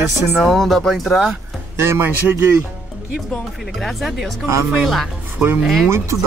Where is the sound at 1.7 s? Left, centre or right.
Right.